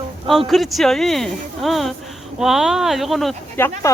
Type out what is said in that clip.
그렇죠. 예. 와, 요거는 약밥.